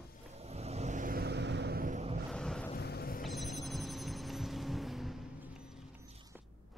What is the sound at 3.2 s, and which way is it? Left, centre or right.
Telephone bell ringing, centre.